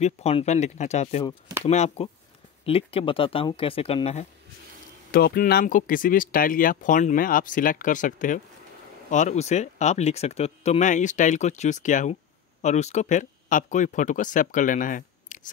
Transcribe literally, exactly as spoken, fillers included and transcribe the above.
भी फॉन्ट में लिखना चाहते हो। तो मैं आपको लिख के बताता हूँ कैसे करना है। तो अपने नाम को किसी भी स्टाइल या फॉन्ट में आप सिलेक्ट कर सकते हो और उसे आप लिख सकते हो। तो मैं इस स्टाइल को चूज़ किया हूँ और उसको फिर आपको इस फोटो को सेव कर लेना है।